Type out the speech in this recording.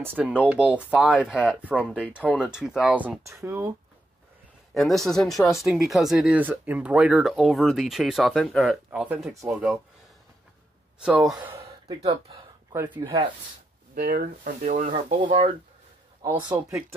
Winston Noble 5 hat from Daytona 2002. And this is interesting because it is embroidered over the Chase Authentics logo. So, picked up quite a few hats there on Dale Earnhardt Boulevard. Also picked